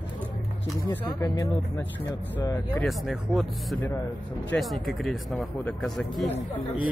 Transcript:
Через несколько минут начнется крестный ход, собираются участники крестного хода, казаки, и